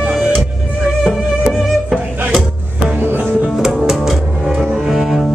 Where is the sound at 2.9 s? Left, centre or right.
Right.